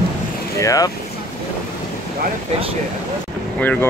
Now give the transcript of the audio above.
Yep. We're going.